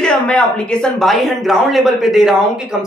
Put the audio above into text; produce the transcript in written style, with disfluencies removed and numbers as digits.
मैं application by hand ground level पे दे रहा हूं कि कम।